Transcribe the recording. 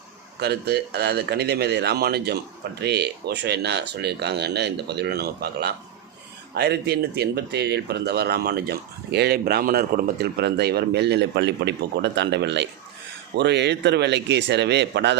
கருத்து, அதாவது கணித மேதை ராமானுஜம் பற்றி ஓஷோ என்ன சொல்லியிருக்காங்கன்னு இந்த பதிவில் நம்ம பார்க்கலாம். 1887இல் பிறந்தவர் ராமானுஜம். ஏழை பிராமணர் குடும்பத்தில் பிறந்த இவர் மேல்நிலை பள்ளி படிப்பு கூட தாண்டவில்லை. ஒரு எழுத்தர் வேலைக்கு சேரவே படாத.